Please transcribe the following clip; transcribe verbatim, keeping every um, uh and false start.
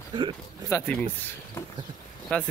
Šta ti misliš? Šta si